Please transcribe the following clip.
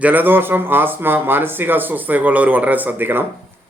ജലദോഷം, ആസ്മ, മാനസിക അസ്വസ്ഥതകളുള്ളവർ വളരെ ശ്രദ്ധിക്കണം.